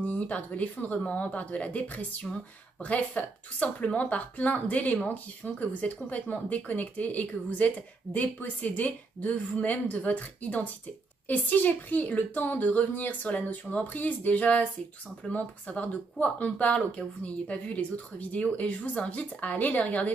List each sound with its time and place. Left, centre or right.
0.0 s a woman's voice: left